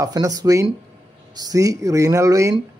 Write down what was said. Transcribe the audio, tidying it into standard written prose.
Saphenous vein, C. Renal vein,